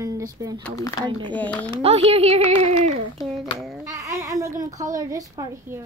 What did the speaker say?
In this bin, help me find it. Oh, here. And we're gonna color this part here.